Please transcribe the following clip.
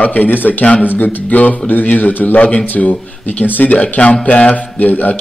Okay, this account is good to go for this user to log into. You can see the account path, the